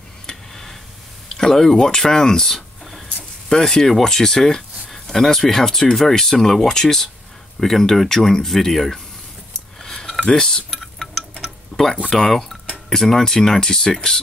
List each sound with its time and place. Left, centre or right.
0.3 s tick: centre
1.3 s speech: centre
9.8 s a sound: centre
10.3 s speech: centre
10.7 s a sound: centre
11.7 s speech: centre